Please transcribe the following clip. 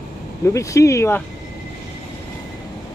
หรือไปขี้วะ